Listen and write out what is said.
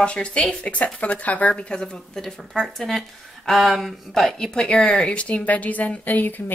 Safe, except for the cover because of the different parts in it. But you put your steamed veggies in, and you can make.